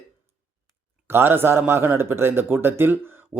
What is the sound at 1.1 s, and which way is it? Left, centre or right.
A man's voice, right.